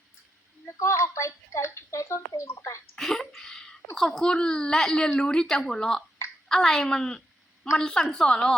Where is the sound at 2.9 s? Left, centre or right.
Centre.